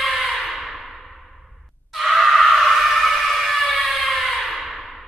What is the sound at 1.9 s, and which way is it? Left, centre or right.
Screaming, centre.